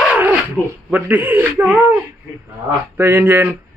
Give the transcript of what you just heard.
หวัดดีน้อง ใจเย็นๆ